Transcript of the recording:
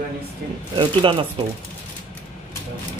Нести? Туда на стол.